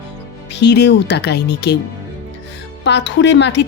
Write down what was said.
ফিরেও তাকায়নি কেউ। পাথুরে মাটি।